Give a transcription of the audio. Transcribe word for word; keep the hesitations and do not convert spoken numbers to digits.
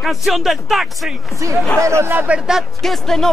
Canción del taxi. Sí, pero la verdad que este no.